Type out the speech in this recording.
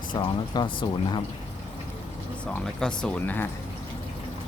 2แล้วก็0นะครับ2แล้วก็0นะฮะ